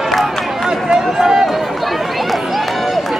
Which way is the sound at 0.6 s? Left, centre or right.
Centre.